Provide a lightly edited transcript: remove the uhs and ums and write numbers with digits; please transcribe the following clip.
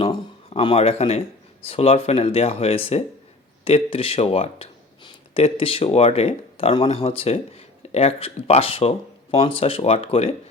আমার এখানে solar panel দেওয়া হয়েছে 3300 ওয়াট। 3300 ওয়াটে তার মানে হচ্ছে 550 ওয়াট করে।